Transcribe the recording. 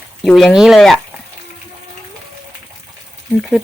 อยู่อย่างนี้เลยอะ่ะ มันคือ